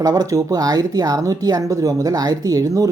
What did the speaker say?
Flower ചുവപ്പ് 1650 രൂപ മുതൽ 1700.